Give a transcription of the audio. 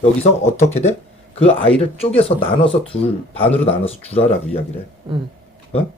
여기서 어떻게 돼? 그 아이를 쪼개서 나눠서 둘 반으로 나눠서 주라라고 이야기를 해. 어?